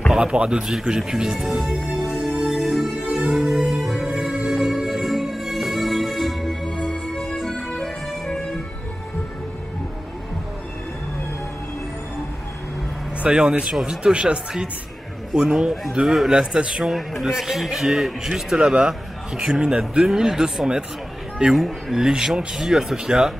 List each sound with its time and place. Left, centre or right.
0.1 s a man's voice: centre
2.3 s music: centre
13.2 s a man's voice: centre
16.9 s a man's voice: centre
18.6 s a man's voice: centre
21.5 s speech: centre
22.0 s a man's voice: centre